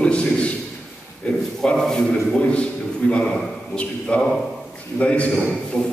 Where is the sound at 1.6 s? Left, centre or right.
Centre.